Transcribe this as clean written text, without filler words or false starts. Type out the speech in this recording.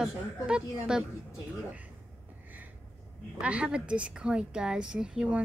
上高啲啦，咪熱死咯。 I have a Discord, guys. If you want.